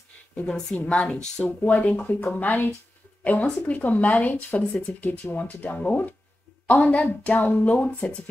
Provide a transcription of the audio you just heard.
You're going to see manage. So go ahead and click on manage. And once you click on manage for the certificate you want to download, under download certificate,